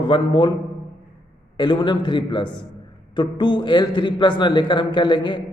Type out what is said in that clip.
1 mole aluminium 3+, तो 2Al3+ ना लेकर हम क्या लेंगे?